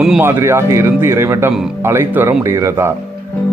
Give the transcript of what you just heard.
முன்மாதிரியாக இருந்து இறைவனிடம் அழைத்து வர முடிகிறதா?